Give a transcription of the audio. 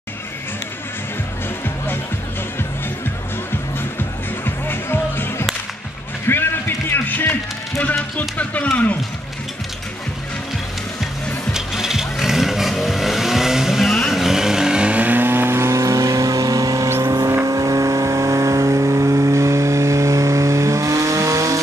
Chvíle napětí a vše v pořádku, odstartováno. Voda.